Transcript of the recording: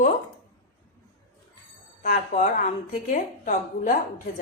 তারপর আম থেকে টকগুলা উঠে যাবে।